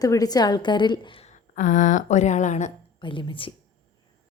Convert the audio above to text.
പിടിച്ച ആൾക്കാരിൽ ഒരാളാണ് വല്യമ്മച്ചി.